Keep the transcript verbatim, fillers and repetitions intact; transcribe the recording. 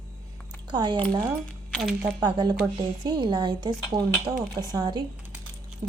కాయల అంతా పగల కొట్టేసి ఇలా అయితే స్పూన్తో ఒకసారి.